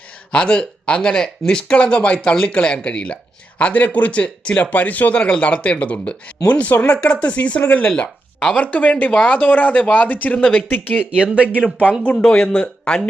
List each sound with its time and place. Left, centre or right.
0.3 s speech: left
7.9 s a sound: left
8.5 s speech: left
11.2 s speech: centre
11.4 s speech: left
12.1 s speech: centre